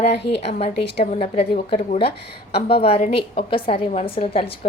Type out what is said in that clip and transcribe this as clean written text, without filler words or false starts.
వారాహి అమ్మ అంటే ఇష్టం ఉన్న ప్రతి ఒక్కరు కూడా అమ్మవారిని ఒక్కసారి మనసులో తలుచుకొని.